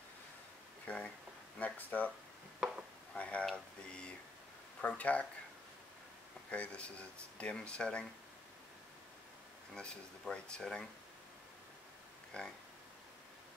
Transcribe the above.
Okay, next up I have the ProTac. Okay, this is its dim setting, and this is the bright setting. Okay.